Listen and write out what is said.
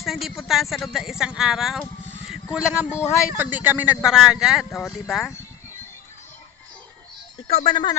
Na hindi puntahan sa loob ng isang araw. Kulang ang buhay pag di kami nagbaragat. O, di ba? Ikaw ba naman?